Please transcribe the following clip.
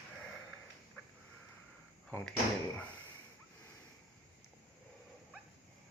ห้องที่หนึ่ง